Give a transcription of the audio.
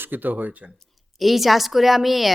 পুরস্কৃত হয়েছেন? এই চাষ করে আমি।